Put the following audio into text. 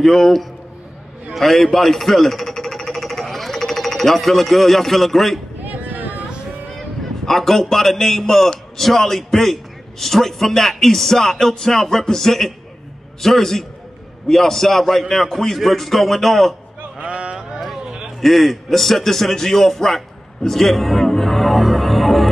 Yo, how everybody feeling? Y'all feeling good? Y'all feeling great? I go by the name of Charlie B, straight from that east side, Illtown representing Jersey. We outside right now, Queensbridge is going on. Yeah, let's set this energy off right. Let's get it.